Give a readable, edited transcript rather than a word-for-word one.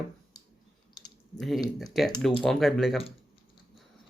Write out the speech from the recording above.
นี่เดี๋ยวแกะดูพร้อมกันไปเลยครับ